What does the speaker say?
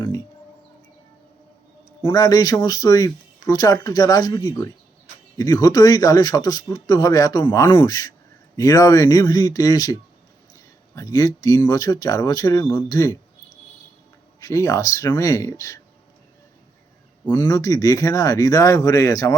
উনি। উনার এই সমস্ত এই প্রচার টচার আসবে কি করে? যদি হতোই তাহলে স্বতঃস্ফূর্তভাবে এত মানুষ নীরবে নিভৃতে এসে আজকে 3 বছর 4 বছরের মধ্যে সেই আশ্রমের উন্নতি দেখে না হৃদয় ভরে গেছে। আমার।